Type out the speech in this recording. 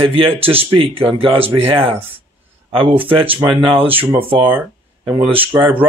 Have yet to speak on God's behalf. I will fetch my knowledge from afar and will ascribe